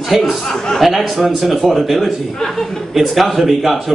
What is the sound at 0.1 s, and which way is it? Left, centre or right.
A woman's voice, centre.